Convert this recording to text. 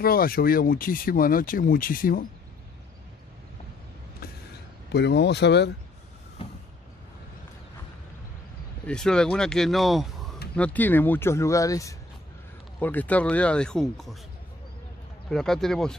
Ha llovido muchísimo anoche, muchísimo. Bueno, vamos a ver. Es una laguna que no tiene muchos lugares porque está rodeada de juncos. Pero acá tenemos